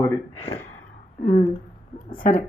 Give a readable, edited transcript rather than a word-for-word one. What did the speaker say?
సరే.